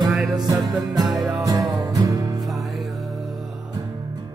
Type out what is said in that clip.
Set the night on fire.